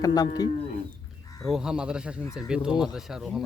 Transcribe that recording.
নাম কি? রোহা মাদ্রাসা শুনছেন? বেতুয়া মাদ্রাসা, রোহা।